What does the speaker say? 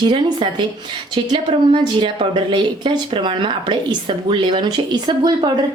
જીરાની સાથે જેટલા પ્રમાણમાં જીરા પાવડર લઈએ એટલા જ પ્રમાણમાં આપણે ઈસબગુલ લેવાનું છે. ઈસબગુલ પાવડર.